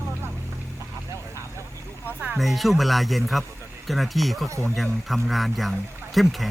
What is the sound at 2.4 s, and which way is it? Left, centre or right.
Speech, centre.